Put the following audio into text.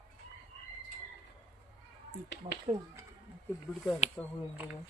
ಮತ್ತೆ ಮತ್ತೆ ಬಿಡ್ತಾ ಇರುತ್ತಾ ಹೂ ಹೆಂಗೆ?